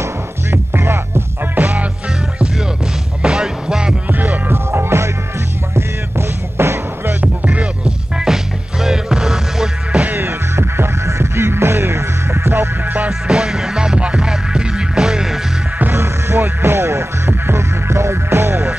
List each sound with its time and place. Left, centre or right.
0.0 s music: right
1.6 s music: right
3.2 s music: centre
4.1 s music: right
4.6 s music: right
7.2 s music: right
7.8 s music: centre
10.1 s music: right
13.3 s music: centre
15.8 s music: right